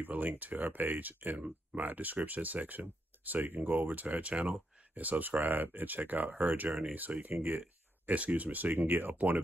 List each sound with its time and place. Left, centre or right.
0.0 s speech: right
8.1 s speech: right